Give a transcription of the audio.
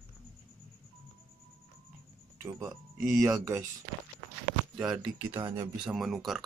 Coba, iya guys. Jadi kita hanya bisa menukar.